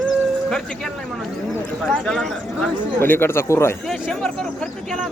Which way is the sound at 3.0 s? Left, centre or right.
Left.